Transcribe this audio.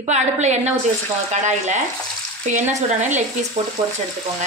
இப்போ அடுப்பில் எண்ணெய் ஊற்றி வச்சுக்கோங்க கடாயில். இப்போ எண்ணெய் சூடானே லெக் பீஸ் போட்டு பொரிச்சு எடுத்துக்கோங்க.